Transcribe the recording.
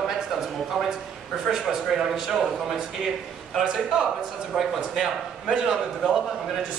Matt's done some more comments. Refresh my screen, I can show all the comments here, and I say, oh, Matt's done some breakpoints. Now, imagine I'm the developer, I'm going to just